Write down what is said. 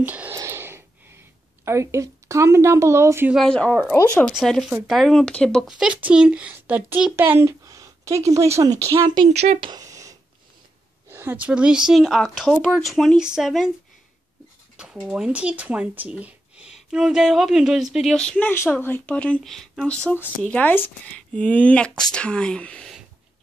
Comment down below if you guys are also excited for Diary of a Wimpy Kid Book 15, The Deep End, taking place on a camping trip. It's releasing October 27th, 2020. You know, guys, I hope you enjoyed this video. Smash that like button, and I'll see you guys next time.